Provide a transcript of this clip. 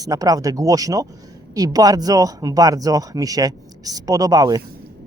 Naprawdę głośno i bardzo, bardzo mi się spodobały.